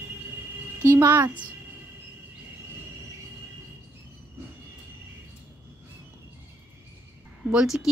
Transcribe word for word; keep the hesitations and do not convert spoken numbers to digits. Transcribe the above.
কি মাছ বলছি? কি?